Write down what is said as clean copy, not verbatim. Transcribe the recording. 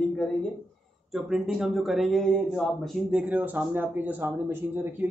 करेंगे। जो प्रिंटिंग हम जो करेंगे, ये जो आप मशीन देख रहे हो सामने, आपके जो सामने मशीन जो रखी हुई।